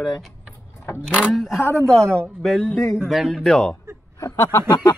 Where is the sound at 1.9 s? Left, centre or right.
Centre.